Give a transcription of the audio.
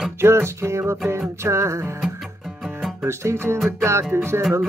Just came up in time. Was teaching the doctors and the